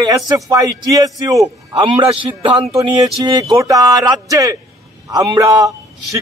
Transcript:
SFI, TSU আমরা সিদ্ধান্ত নিয়েছি গোটা রাজ্যে আমরা।